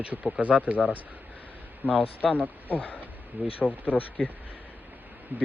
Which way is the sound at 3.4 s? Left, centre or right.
Right.